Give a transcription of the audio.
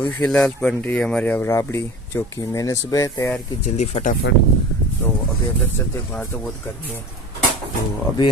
अभी फ़िलहाल बन रही है हमारी अब राबड़ी, जो कि मैंने सुबह तैयार की जल्दी फटाफट। तो अभी अंदर चलते, बाहर तो बहुत गर्मी है। तो अभी।